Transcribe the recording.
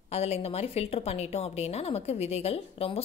அதில் இந்த மாதிரி ஃபில்ட்ரு பண்ணிட்டோம் அப்படின்னா நமக்கு விதைகள் ரொம்ப